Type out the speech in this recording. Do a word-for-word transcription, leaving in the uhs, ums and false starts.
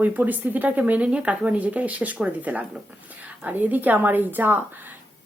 ওই পরিস্থিতিটাকে মেনে নিয়ে কাকিমা নিজেকে শেষ করে দিতে লাগলো। আর এদিকে আমার এই যা।